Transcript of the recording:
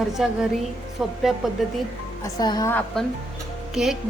घरच्या घरी सोप्या पद्धतीत असा हा आपण केक.